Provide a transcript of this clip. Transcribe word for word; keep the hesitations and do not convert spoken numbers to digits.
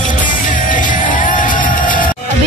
अभी।